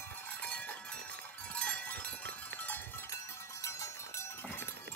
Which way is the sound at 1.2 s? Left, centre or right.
Left.